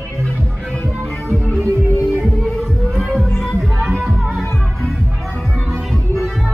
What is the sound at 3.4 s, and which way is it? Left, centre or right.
Music, centre.